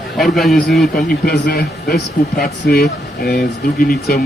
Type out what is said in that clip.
Organizuje tą imprezę we współpracy z drugim liceum.